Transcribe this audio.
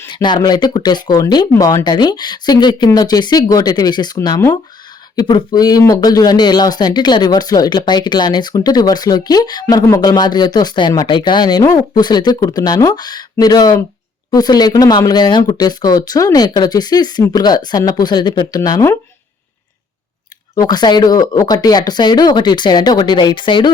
Normal అయితే కుట్టేసుకోండి, బాగుంటుంది. So ఇంకా కింద వచ్చేసి గోట్ అయితే వేసేసుకుందాము. ఇప్పుడు ఈ మొగ్గలు చూడండి ఎలా వస్తాయంటే ఇట్లా రివర్స్లో ఇట్లా పైకి ఇట్లా అనేసుకుంటే రివర్స్లోకి మనకు మొగ్గల మాదిరిగా అయితే వస్తాయన్నమాట. ఇక్కడ నేను పూసలు అయితే కుడుతున్నాను. మీరు పూసలు లేకుండా మామూలుగా కానీ కుట్టేసుకోవచ్చు. నేను ఇక్కడ వచ్చేసి సింపుల్గా సన్న పూసలు అయితే పెడుతున్నాను. ఒక సైడు ఒకటి అటు సైడు, ఒకటి ఇటు సైడ్, అంటే ఒకటి రైట్ సైడు.